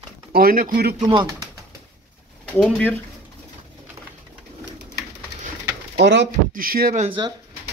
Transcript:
Ayna kuyruk duman. 11. Arap dişiye benzer.